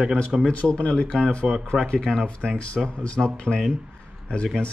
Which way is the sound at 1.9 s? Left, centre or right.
Left.